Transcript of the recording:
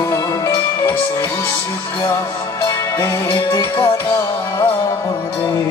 उसे उसका बेटे का नाम दे।